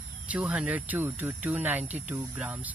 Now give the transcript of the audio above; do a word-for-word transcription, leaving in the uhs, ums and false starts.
two hundred two to two ninety-two grams.